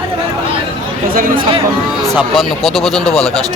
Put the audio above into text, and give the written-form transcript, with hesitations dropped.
বেচা কিনি 56। 56। কত পর্যন্ত বলে কাস্টমার?